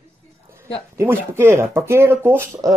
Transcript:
Ja. Die moet je parkeren. Parkeren kost